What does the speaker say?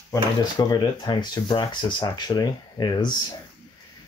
When I discovered it, thanks to Braxis actually, is